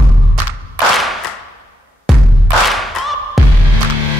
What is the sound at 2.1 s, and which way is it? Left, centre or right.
Music, centre.